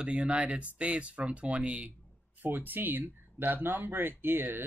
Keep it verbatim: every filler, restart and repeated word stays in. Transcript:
The United States from twenty fourteen, that number is.